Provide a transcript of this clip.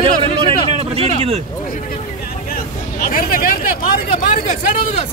എങ്ങനെയാണ് പ്രതികരിക്കുന്നത്?